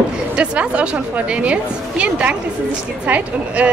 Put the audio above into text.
Das war's auch schon, Frau Daniels. Vielen Dank, dass Sie sich die Zeit und